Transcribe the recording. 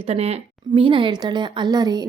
ಹೇಳ್ತಾನೆ. ಮೀನಾ ಹೇಳ್ತಾಳೆ, ಅಲ್ಲ ರೀ.